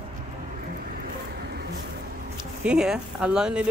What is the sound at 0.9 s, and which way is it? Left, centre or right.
Vehicle, right.